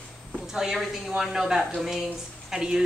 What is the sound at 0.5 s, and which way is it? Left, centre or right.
A woman's voice, centre.